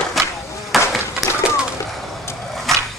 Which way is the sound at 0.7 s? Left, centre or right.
Centre.